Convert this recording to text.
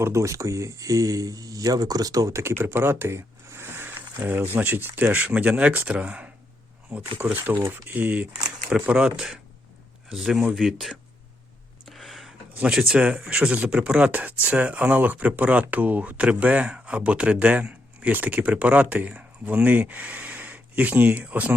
Бордоської. І я використовував такі препарати, значить, теж Медян Екстра, от використовував, і препарат Зимовіт. Значить, що це за препарат? Це аналог препарату 3B або 3D. Є такі препарати, вони, їхній основний.